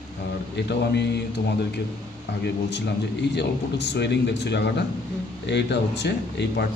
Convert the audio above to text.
আর এটাও আমি তোমাদেরকে আগে বলছিলাম যে এই যে অল্পটুকু সোয়েলিং দেখছো জায়গাটা, এইটা হচ্ছে এই পার্ট।